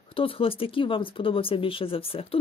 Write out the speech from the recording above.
Хто з холостяків вам сподобався більше за все? Хто